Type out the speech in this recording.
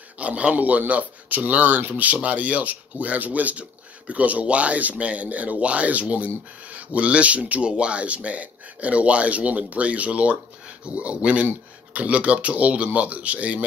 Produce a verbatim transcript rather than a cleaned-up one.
I'm humble enough to learn from somebody else who has wisdom, because a wise man and a wise woman will listen to a wise man and a wise woman. Praise the Lord. Women can look up to older mothers. Amen.